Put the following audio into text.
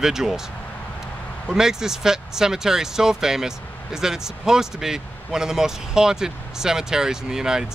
Individuals. What makes this cemetery so famous is that it's supposed to be one of the most haunted cemeteries in the United